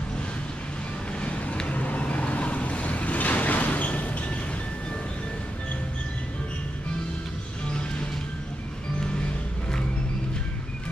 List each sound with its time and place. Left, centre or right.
1.2 s vehicle: left